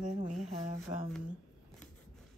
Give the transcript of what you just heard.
Then we have